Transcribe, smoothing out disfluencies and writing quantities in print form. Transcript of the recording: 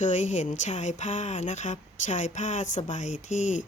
เคยเห็นชายผ้านะคะชายผ้าสบายที่